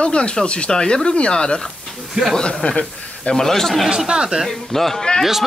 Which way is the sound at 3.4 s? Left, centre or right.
Centre.